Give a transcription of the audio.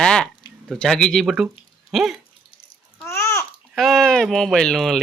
હા, તું જાગી જઈ બટુ? હે, હે મોબાઈલ નો.